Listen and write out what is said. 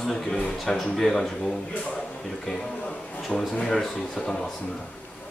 선수들끼리 잘 준비해가지고 이렇게 좋은 승리를 할 수 있었던 것 같습니다.